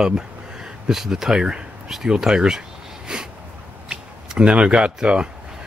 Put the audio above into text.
This is the tire, steel tires. And then I've got